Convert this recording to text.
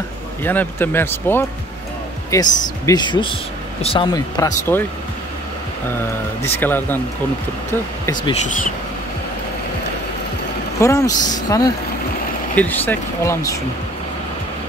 Yana bitta Mers bor. S500. Bu самый простой, diskalardan ko'rinib turibdi. S500. Ko'ramiz, qani kelishsak olamiz shuni.